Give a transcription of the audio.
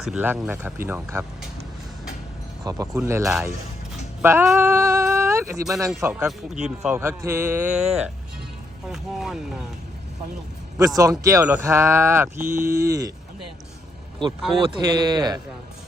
ขึ้นลั่งนะครับ พี่น้องครับ ขอบพระคุณหลายๆ ป๊าดกสิมานั่งเฝ้าคักยืนเฝ้าคักเท ค่อยฮ้อนนะ เบิดซองแก้วเหรอค่ะพี่ โพดโพเท